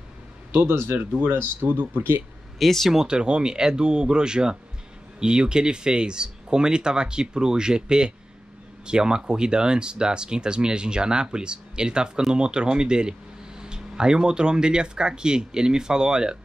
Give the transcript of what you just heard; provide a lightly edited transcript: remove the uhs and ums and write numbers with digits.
Todas as verduras, tudo, porque esse motorhome é do Grosjean. E o que ele fez? Como ele estava aqui pro GP, que é uma corrida antes das 500 milhas de Indianápolis, ele tá ficando no motorhome dele. Aí o motorhome dele ia ficar aqui. Ele me falou, olha,